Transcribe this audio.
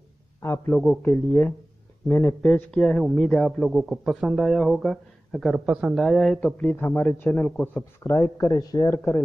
आप लोगों के लिए मैंने पेश किया है। उम्मीद है आप लोगों को पसंद आया होगा। अगर पसंद आया है तो प्लीज़ हमारे चैनल को सब्सक्राइब करें, शेयर करें।